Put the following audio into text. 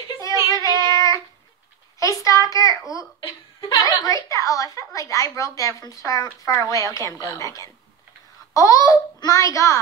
Hey, over there. Hey, stalker. Ooh. Did I break that? Oh, I felt like I broke that from far, far away. Okay, I'm going back in. Oh my god.